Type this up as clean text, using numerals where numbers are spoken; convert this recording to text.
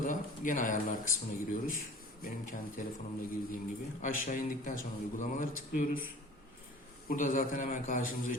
Gene ayarlar kısmına giriyoruz. Benim kendi telefonumda girdiğim gibi. Aşağı indikten sonra uygulamaları tıklıyoruz. Burada zaten hemen karşımıza